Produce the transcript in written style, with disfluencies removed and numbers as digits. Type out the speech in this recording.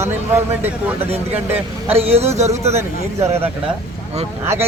మన ఇన్వాల్వ్మెంట్ ఎక్కువ ఉంటుంది. ఎందుకంటే అరే ఏదో జరుగుతుందని, ఏం జరగదు అక్కడ. నాకైతే.